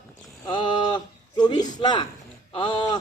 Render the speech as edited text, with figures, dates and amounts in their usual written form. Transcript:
24ला.